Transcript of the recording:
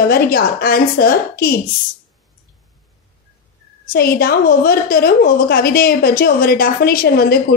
யார்? Answer Keats. So இதான் ஒவ்வொருத்தரும் ஒவ்வொரு கவிதையை பற்றி ஒவ்வொரு டெஃபினிஷன் வந்து.